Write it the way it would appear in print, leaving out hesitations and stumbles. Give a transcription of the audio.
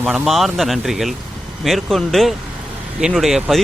மனமார்ந்த நன்றிகள். மேற்கொண்டு என்னுடைய பதிவு.